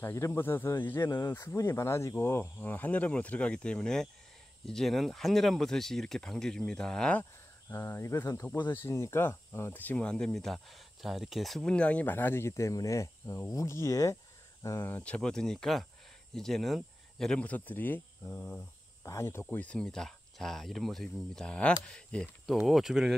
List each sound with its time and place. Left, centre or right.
0.0 s speech: left; by 7.2 s centre
7.7 s speech: left; by 11.7 s centre
11.7 s speech: centre; by 14.1 s left
14.8 s speech: left
15.0 s speech: centre
17.4 s speech: centre
19.5 s speech: centre
22.7 s speech: centre